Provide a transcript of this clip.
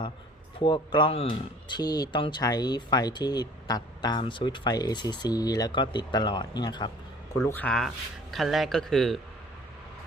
พวกกล้องที่ต้องใช้ไฟที่ตัดตามสวิตช์ไฟ ACC แล้วก็ติดตลอดเนี่ยครับ คุณลูกค้าขั้นแรกก็คือ